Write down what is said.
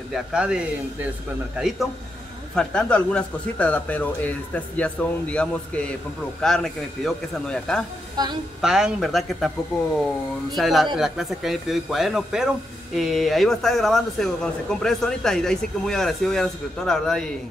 De acá del supermercadito. Faltando algunas cositas, ¿verdad? Pero estas ya son, digamos que, por ejemplo, carne que me pidió, que esa no hay acá. Pan. Pan, ¿verdad? Que tampoco, o sea, de la clase que me pidió y cuaderno, pero ahí va a estar grabándose cuando se compre esto ahorita. Y ahí sí que muy agradecido ya a la suscriptora, ¿verdad? Y